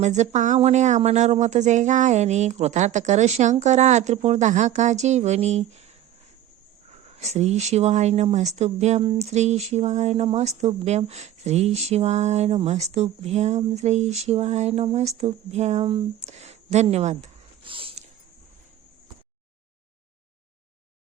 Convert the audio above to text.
मज पावणे मनोरम तुझे गायने, कृतार्थ कर शंकरा त्रिपुर दाहका जीवनी. श्री शिवाय नमस्तुभ्यं, श्री शिवाय नमस्तुभ्यं, श्री शिवाय नमस्तुभ्यं, श्री शिवाय नमस्तुभ्यं. धन्यवाद.